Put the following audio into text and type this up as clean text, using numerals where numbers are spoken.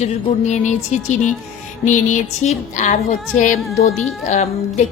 গুড় নিয়ে নিয়েছি, চিনি নিয়ে নিয়েছি, আর হচ্ছে দধি।